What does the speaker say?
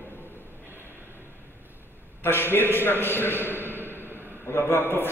Ta śmierć na krzyżu, ona była